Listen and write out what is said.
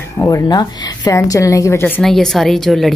और ना फ़ैन चलने की वजह से ना ये सारी जो लड़ी।